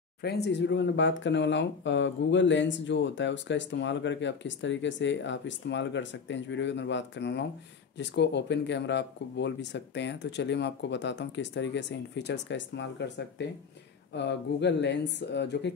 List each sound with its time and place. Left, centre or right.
0.2 s speech: left